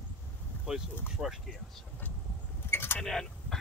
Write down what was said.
Replace it with fresh gas. And then